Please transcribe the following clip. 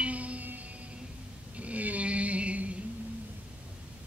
Babe.